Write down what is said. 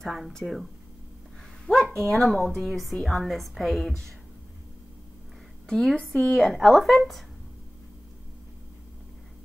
Time too. What animal do you see on this page? Do you see an elephant?